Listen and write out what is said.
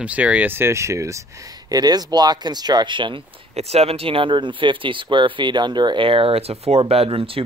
Some serious issues. It is block construction. It's 1,750 square feet under air. It's a 4-bedroom, 2